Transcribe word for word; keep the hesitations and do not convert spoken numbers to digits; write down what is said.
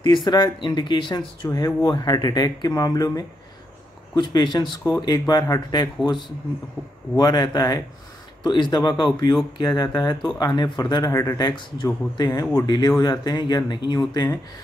तीसरा इंडिकेशंस जो है वो हार्ट अटैक के मामलों में, कुछ पेशेंट्स को एक बार हार्ट अटैक हो हुआ रहता है तो इस दवा का उपयोग किया जाता है तो आने further heart attacks जो होते हैं वो डिले हो जाते हैं या नहीं होते हैं।